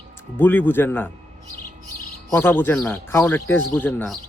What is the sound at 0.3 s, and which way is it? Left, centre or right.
Speech, centre.